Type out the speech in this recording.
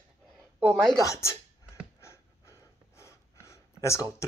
Oh my God. Let's go.